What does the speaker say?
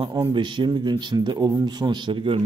15-20 gün içinde olumlu sonuçları görmeye